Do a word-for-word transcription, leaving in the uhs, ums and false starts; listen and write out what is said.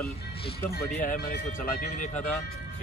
एकदम बढ़िया है, मैंने इसको चला के भी देखा था।